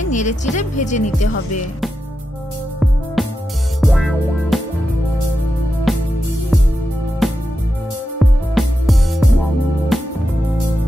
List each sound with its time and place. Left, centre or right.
0.0 s speech: centre
3.2 s music: centre
5.9 s music: centre
7.2 s music: centre